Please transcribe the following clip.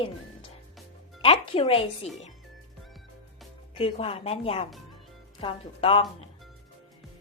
Accuracy คือความแม่นยำ ความถูกต้อง